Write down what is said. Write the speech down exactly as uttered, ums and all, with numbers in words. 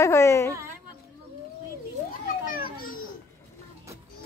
होए।